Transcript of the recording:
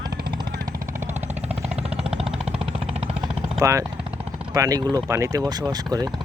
প্রাণীগুলো পানিতে বসবাস করে।